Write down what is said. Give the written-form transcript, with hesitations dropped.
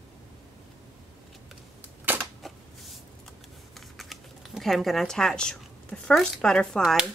Okay, I'm going to attach the first butterfly.